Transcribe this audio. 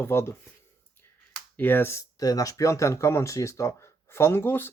Powodu. Jest nasz piąty uncommon, czyli jest to Fungus.